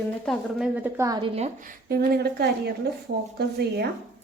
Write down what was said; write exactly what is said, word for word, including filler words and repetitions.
തകർന്നിരുന്നിട്ട് കാര്യമില്ല. നിങ്ങൾ നിങ്ങളുടെ കരിയറിൽ ഫോക്കസ് ചെയ്യുക.